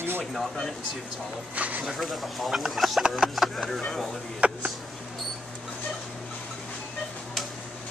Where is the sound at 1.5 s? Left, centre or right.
Right.